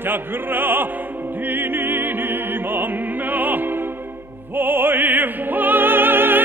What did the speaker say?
Grea din inima mea, voi.